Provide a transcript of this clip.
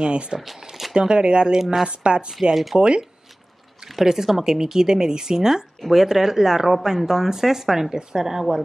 Esto. Tengo que agregarle más pads de alcohol, pero este es como que mi kit de medicina. Voy a traer la ropa entonces para empezar a guardar.